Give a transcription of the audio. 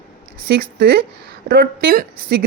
Sixth, routine.